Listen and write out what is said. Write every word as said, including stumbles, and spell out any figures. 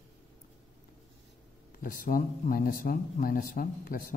Plus one, minus one, minus one, plus one.